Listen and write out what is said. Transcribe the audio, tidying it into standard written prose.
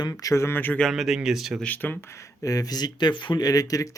Çözünme çökelme dengesi çalıştım. Fizikte full elektrik.